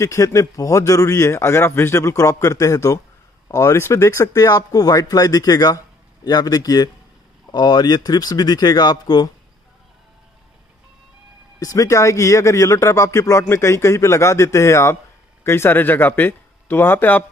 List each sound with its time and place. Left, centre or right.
0.0 s speech: left
11.6 s speech: left